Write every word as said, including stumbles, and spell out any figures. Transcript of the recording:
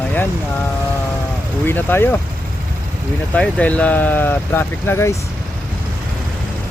Ayan, ah, uwi na tayo. Uwi na tayo dahil ah, traffic na, guys.